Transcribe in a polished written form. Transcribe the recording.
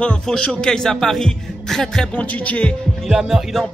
Vos showcase à Paris. Très très bon DJ. Il a.